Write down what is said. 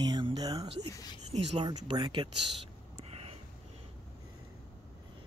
And these large brackets.